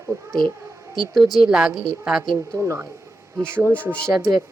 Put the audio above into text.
করতে তিতো যে লাগে তা কিন্তু নয়, ভীষণ সুস্বাদু।